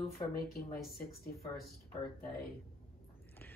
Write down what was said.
For making my 61st birthday.